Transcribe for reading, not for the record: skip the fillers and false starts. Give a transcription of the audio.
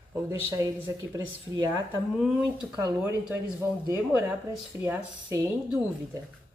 Vou deixar eles aqui para esfriar. Tá muito calor, então eles vão demorar para esfriar, sem dúvida.